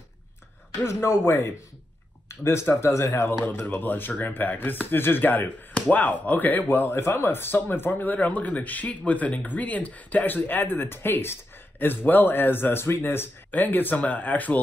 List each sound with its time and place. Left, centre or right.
0.8 s speech: left
3.3 s speech: left